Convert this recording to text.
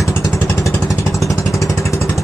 (no speech)